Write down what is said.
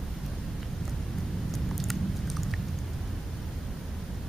(no speech)